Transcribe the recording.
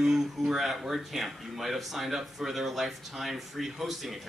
Who were at WordCamp, you might have signed up for their lifetime free hosting account.